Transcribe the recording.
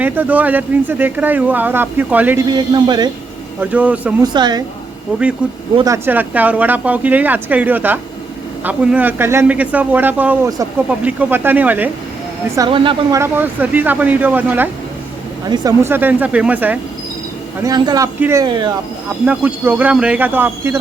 मैं तो 2003 से देख रहा ही हूँ और आपकी क्वालिटी भी एक नंबर है और जो समोसा है वो भी खुद बहुत अच्छा लगता है। और वड़ा पाव के लिए आज का वीडियो था। अपन कल्याण में के सब वड़ा पाव सबको पब्लिक को बताने वाले आणि सर्वांना आपण वडापावसाठीच आपण व्हिडिओ बनवला आहे आणि समोसा त्यांचा फेमस आहे। आणि अंकल, आपकी लिए अपना कुछ प्रोग्राम रहेगा तो आपकी।